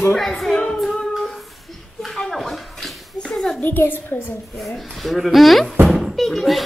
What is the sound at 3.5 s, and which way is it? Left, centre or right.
Speech, left.